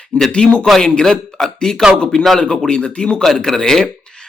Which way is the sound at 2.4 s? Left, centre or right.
Left.